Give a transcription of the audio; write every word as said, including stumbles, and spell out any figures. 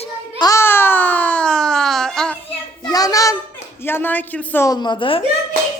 Aa, aa, yanan yanan kimse olmadı.